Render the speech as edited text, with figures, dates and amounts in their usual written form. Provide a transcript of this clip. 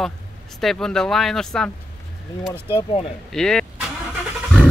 Step on the line or something. You want to step on it? Yeah.